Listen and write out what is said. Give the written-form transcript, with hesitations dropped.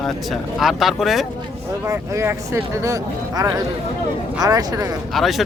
আচ্ছা, আর তারপরে? ওই এক সেট 250 টাকা। 250।